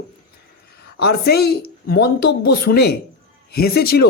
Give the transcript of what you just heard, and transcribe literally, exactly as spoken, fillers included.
আর সেই মন্তব্য শুনে হেসেছিল।